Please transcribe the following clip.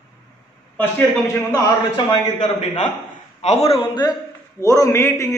First year commission வந்து 6 லட்சம் வாங்கியிருக்காரு அப்படின்னா அவர் வந்து ஒரு மீட்டிங்.